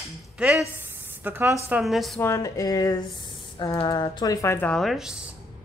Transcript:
The cost on this one is $25.